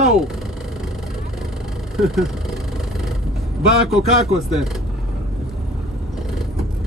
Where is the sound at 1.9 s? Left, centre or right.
Centre.